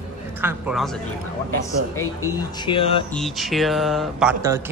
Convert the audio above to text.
I can't pronounce the name. What S A E Cheer butter cake.